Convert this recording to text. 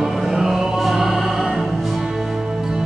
The one.